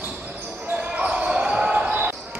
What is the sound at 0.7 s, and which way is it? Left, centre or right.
Basketball bounce, right.